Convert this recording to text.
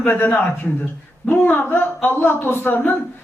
Bedene hakimdir. Bunlar da Allah dostlarının.